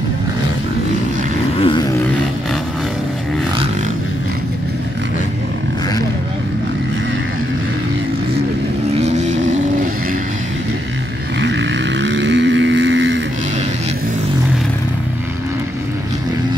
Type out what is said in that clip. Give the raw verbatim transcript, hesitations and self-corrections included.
(no speech)